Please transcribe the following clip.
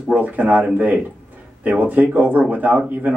World cannot invade. They will take over without even